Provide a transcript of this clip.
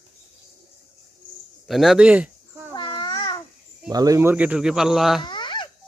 তাই না দি? ভালোই মুরগি টুরগি পাল্লা।